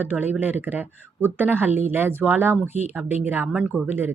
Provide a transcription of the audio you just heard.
தொலைவில் இருக்கிற உத்தனஹள்ளியில் ஜுவாலாமுகி அப்படிங்கிற அம்மன் கோவில் இருக்குது.